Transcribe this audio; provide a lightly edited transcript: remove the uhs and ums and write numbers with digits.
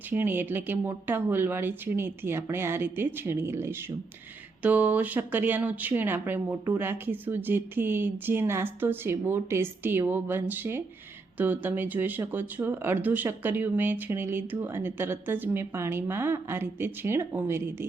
છીણી એટલે કે મોટા હોલવાળી છીણીથી આપણે આ રીતે છીણી લઈશું. તો શક્કરિયાનું છીણ આપણે મોટું રાખીશું, જેથી જે નાસ્તો છે બહુ ટેસ્ટી એવો બનશે. તો તમે જોઈ શકો છો, અડધું શક્કરિયું મેં છીણી લીધું અને તરત જ મેં પાણીમાં આ રીતે છીણ ઉમેરી દીધી.